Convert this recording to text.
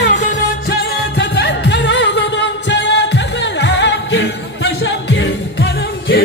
Oğlunun çayı teper, Eroğlu'nun çayı teper. Ağam kim, paşam kim, hanım kim?